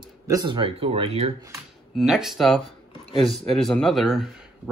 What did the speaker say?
This is very cool right here. Next up is another.